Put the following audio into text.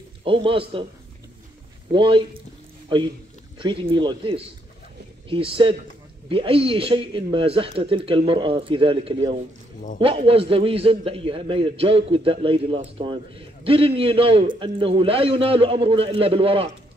Oh Master, why are you treating me like this? He said, بأي شيء مازحت تلك المرأة في ذلك اليوم؟ What was the reason that you made a joke with that lady last time? Didn't you know أنه لا ينال أمرنا إلا بالورع؟